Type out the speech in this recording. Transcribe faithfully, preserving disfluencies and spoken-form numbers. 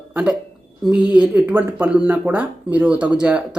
అంటే మీ ఎటువంటి పనులున్నా కూడా మీరు తగు జా.